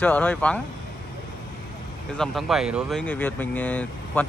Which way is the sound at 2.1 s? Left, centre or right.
Centre.